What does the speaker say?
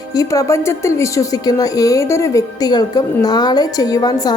ഈ പ്രപഞ്ചത്തിൽ വിശ്വസിക്കുന്ന ഏതൊരു വ്യക്തികൾക്കും നാളെ ചെയ്യുവാൻ.